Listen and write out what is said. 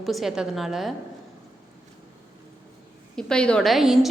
உப்பு சேர்த்ததுனால. இப்போ இதோட இஞ்சி